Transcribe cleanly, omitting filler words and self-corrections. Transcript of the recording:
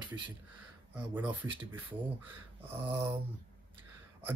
Fishing when I fished it before. I